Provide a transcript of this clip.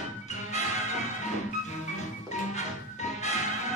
(no speech)